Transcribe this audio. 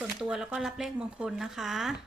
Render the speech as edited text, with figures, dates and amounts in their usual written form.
ส่วนตัวแล้วก็รับเลขมงคลนะคะ